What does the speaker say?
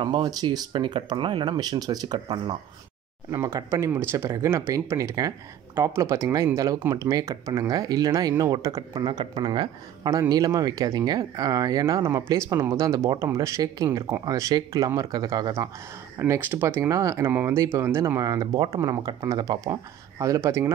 நம்ம வச்சு யூஸ் பண்ணி கட் பண்ணலாம், இல்லைனா மிஷின்ஸ் வச்சு கட் பண்ணலாம். நம்ம கட் பண்ணி முடித்த பிறகு நான் பெயிண்ட் பண்ணியிருக்கேன். டாப்பில் பார்த்திங்கன்னா இந்த அளவுக்கு மட்டுமே கட் பண்ணுங்கள், இல்லைனா இன்னும் ஒட்டை கட் பண்ணால் கட் பண்ணுங்கள். ஆனால் நீளமாக வைக்காதீங்க. ஏன்னா நம்ம ப்ளேஸ் பண்ணும்போது அந்த பாட்டமில் ஷேக்கிங் இருக்கும், அந்த ஷேக் இல்லாமல் இருக்கிறதுக்காக தான். நெக்ஸ்ட்டு பார்த்திங்கன்னா நம்ம வந்து இப்போ வந்து நம்ம அந்த பாட்டம் நம்ம கட் பண்ணதை பார்ப்போம். அதில் பார்த்திங்கன்னா.